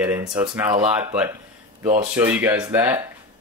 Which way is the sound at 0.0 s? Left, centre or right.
Centre.